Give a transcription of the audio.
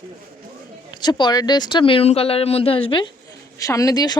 আচ্ছা, পরের ড্রেসটা মেরুন কালারের মধ্যে আসবে, সামনে দিয়ে।